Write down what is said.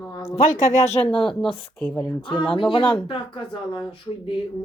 Валька в'яже носки, Валентина. Ну А мені вона так казала, що йди.